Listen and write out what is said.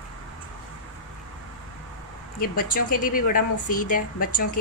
ये बच्चों के लिए भी बड़ा मुफीद है, बच्चों के।